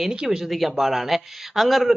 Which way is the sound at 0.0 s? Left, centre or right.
Centre.